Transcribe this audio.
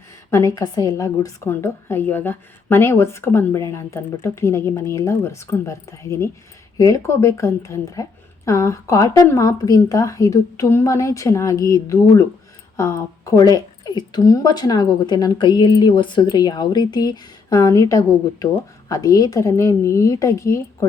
ಮನೆ ಕಸ ಎಲ್ಲ ಗುಡಿಸ್ಕೊಂಡು ಇವಾಗ ಮನೆ ಒರೆಸ್ಕೊಂಬಂದ್ಬಿಡೋಣ ಅಂತ ಅಂದ್ಬಿಟ್ಟು ಕ್ಲೀನಾಗಿ ಮನೆಯೆಲ್ಲ ಒರೆಸ್ಕೊಂಡು ಬರ್ತಾಯಿದ್ದೀನಿ. ಹೇಳ್ಕೋಬೇಕಂತಂದರೆ ಕಾಟನ್ ಮಾಪ್ಗಿಂತ ಇದು ತುಂಬಾ ಚೆನ್ನಾಗಿ ಧೂಳು, ಕೊಳೆ ತುಂಬ ಚೆನ್ನಾಗಿ ಹೋಗುತ್ತೆ. ನನ್ನ ಕೈಯಲ್ಲಿ ಒರೆಸಿದ್ರೆ ಯಾವ ರೀತಿ ನೀಟಾಗಿ ಹೋಗುತ್ತೋ ಅದೇ ಥರನೇ ನೀಟಾಗಿ.